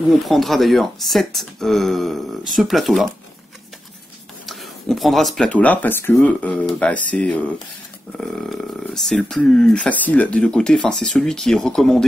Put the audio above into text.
Où on prendra d'ailleurs ce plateau-là. On prendra ce plateau-là parce que c'est le plus facile des deux côtés, enfin c'est celui qui est recommandé.